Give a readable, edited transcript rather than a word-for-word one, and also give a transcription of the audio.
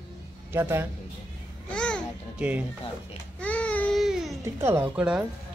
क्या था के टिक्का लाओ कड़ा।